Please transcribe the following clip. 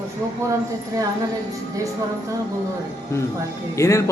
ಶಿವಪುರ ಅಂತ ಇತ್ತು ರೀ, ಆಮೇಲೆ ಈಗ ಸಿದ್ದೇಶ್ವರ ಅಂತ ಬಂದವ್ರಿ ಪಾಲ್ಕಿ. ಏನೇನು?